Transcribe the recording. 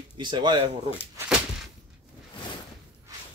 Y se vaya de jonrón.